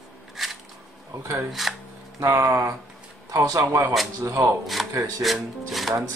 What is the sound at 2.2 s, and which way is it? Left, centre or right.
Speech, right.